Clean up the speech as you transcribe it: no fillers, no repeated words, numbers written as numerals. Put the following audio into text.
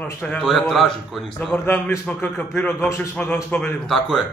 Što ja To ja tražim kod njih stalno. Dobar dan, mi smo KK Pirot, došli smo da vas pobedimo. Tako je.